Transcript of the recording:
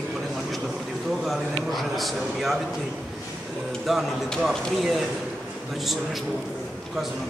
Niko nema ništa protiv toga, ali ne može se objaviti dan ili dva prije da će se nešto u kaznenom